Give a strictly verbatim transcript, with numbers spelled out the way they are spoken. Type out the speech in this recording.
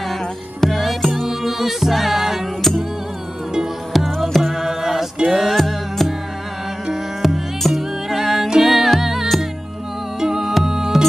Ketulusanku kau balas dengan kecuranganmu.